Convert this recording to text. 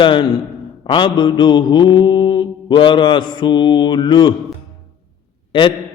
Abduhu ve rasuluh.